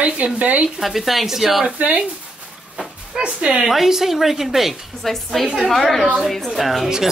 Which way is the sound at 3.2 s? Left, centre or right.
Right.